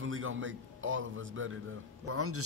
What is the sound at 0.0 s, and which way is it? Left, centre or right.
A man's voice, right.